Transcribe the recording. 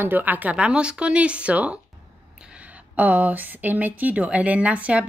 Cuando acabamos con eso, os he metido el enlace.